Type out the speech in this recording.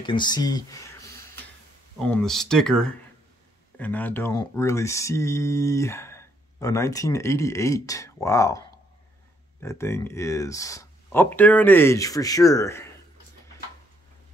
You can see on the sticker, and I don't really see a 1988. Wow. That thing is up there in age for sure.